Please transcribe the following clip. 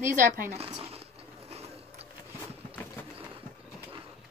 These are pine nuts.